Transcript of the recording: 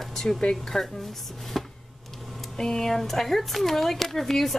Two big cartons. And I heard some really good reviews